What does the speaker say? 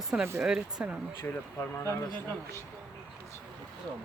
Sana bir öğretsene ama. Şöyle parmağın arasına.